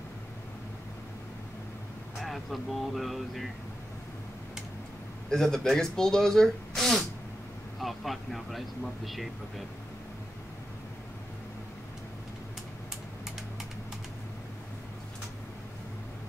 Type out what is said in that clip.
That's a bulldozer. Is that the biggest bulldozer? Oh, fuck no, but I just love the shape of it.